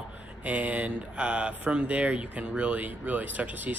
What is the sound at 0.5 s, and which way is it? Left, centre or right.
A man's voice, right.